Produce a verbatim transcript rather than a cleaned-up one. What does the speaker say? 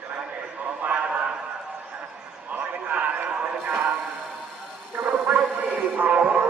จะไปที่เผา